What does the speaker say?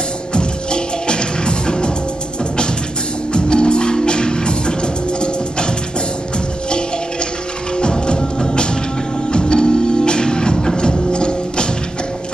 (no speech)